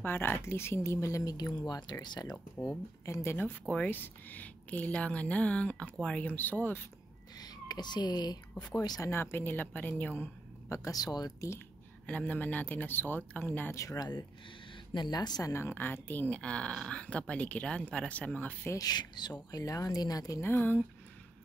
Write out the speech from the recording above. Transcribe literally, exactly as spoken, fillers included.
Para at least hindi malamig yung water sa loob. And then of course, kailangan ng aquarium salt. Kasi of course, hanapin nila pa rin yung pagka-salty. Alam naman natin na salt ang natural na lasa ng ating uh, kapaligiran para sa mga fish. So, kailangan din natin ng